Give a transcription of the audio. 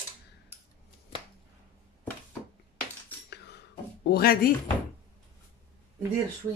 وغادي ندير شوية.